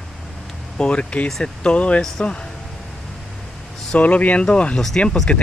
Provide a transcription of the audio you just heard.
Porque hice todo esto solo viendo los tiempos que